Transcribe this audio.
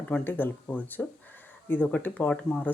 అటువంటివి కలుపుకోవచ్చు. ఇది ఒకటి పాట్.